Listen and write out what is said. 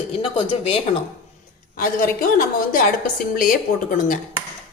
இன்னும் கொஞ்சம் வேகணும். அது வரைக்கும் நம்ம வந்து அடுப்பை சிம்லேயே போட்டுக்கணுங்க.